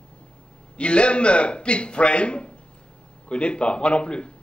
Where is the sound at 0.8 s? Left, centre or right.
Left.